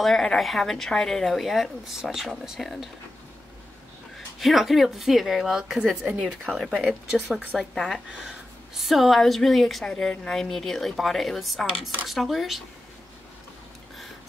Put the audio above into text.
And I haven't tried it out yet. Let's swatch it on this hand. You're not going to be able to see it very well because it's a nude color, but it just looks like that. So I was really excited and I immediately bought it. It was $6.